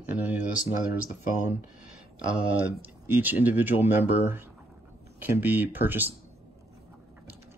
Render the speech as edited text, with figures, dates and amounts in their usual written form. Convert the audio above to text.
In any of this, neither is the phone. Each individual member can be purchased.